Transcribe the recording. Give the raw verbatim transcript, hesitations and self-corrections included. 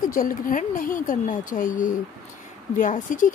जल ग्रहण नहीं करना चाहिए। व्यास जी।